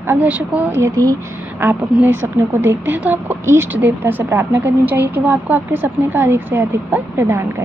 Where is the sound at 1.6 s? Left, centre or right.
Right.